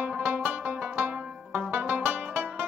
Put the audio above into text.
(no speech)